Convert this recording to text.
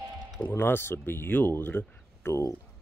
Gunas should be used to.